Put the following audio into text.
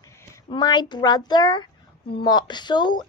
My brother, Mopsel,